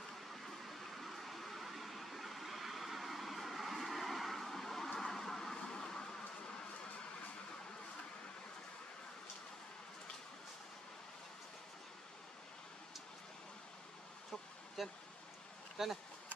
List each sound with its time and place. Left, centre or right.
0.3 s vehicle: centre
14.8 s speech: centre